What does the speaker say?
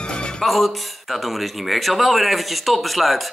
Maar goed, dat doen we dus niet meer. Ik zal wel weer eventjes tot besluit.